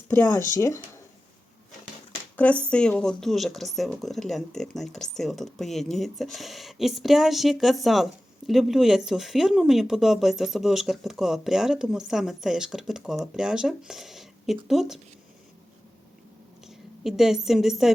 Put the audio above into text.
Пряжі красивого, дуже красивого, гляньте, як навіть красиво тут поєднується. Із пряжі Казал. Люблю я цю фірму, мені подобається особливо шкарпеткова пряжа, тому саме це є шкарпеткова пряжа. І тут іде 70.